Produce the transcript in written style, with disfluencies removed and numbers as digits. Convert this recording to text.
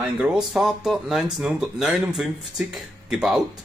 Mein Großvater 1959 gebaut.